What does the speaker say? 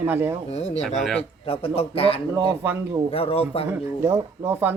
มาแล้ว เออเนี่ยเราก็ต้องการ รอฟังอยู่ เรารอฟังอยู่ เดี๋ยวรอฟัง